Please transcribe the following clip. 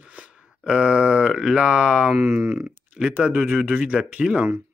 L'état de vie de la pile.